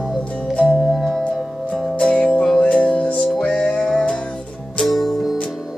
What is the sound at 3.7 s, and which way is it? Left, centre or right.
Music, centre.